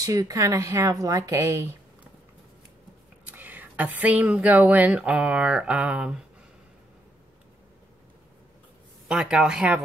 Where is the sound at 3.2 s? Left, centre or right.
Right.